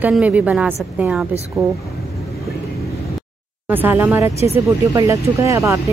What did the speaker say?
Chicken में भी बना सकते हैं आप इसको। मसाला हमारा अच्छे से बोटियों पर लग चुका है। अब आपने